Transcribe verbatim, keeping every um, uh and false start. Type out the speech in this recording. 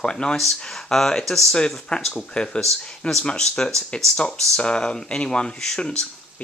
Quite nice. Uh, it does serve a practical purpose in as much that it stops um, anyone who shouldn't